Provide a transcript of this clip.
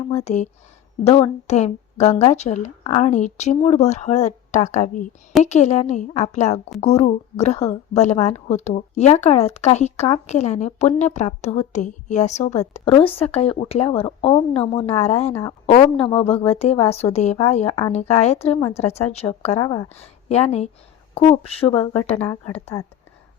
मध्ये 2 थेंब गंगाजल आणि चिमूटभर हळद टाकावी. हे केल्याने आपला गुरु ग्रह बलवान होतो. या काळात काही काम केल्याने पुण्य प्राप्त होते. यासोबत रोज सकाळी उठल्यावर ओम नमो नारायणा, ओम नमो भगवते वासुदेवाय आणि गायत्री मंत्राचा जप करावा. याने खूप शुभ घटना घडतात.